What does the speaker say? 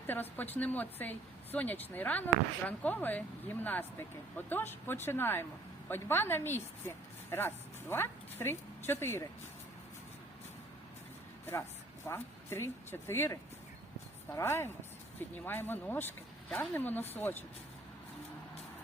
Розпочнемо цей сонячний ранок з ранкової гімнастики. Отож, починаємо. Ходьба на місці. Раз, два, три, чотири. Раз, два, три, чотири. Стараємось, піднімаємо ножки, тягнемо носочок.